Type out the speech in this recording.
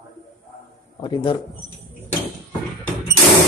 और इधर।